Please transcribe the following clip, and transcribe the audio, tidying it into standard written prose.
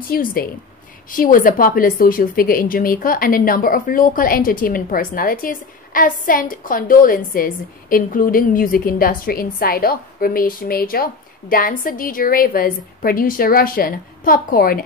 Tuesday. She was a popular social figure in Jamaica, and a number of local entertainment personalities has sent condolences, including music industry insider Ramesh Major, dancer DJ Ravers, producer Russian, Popcorn,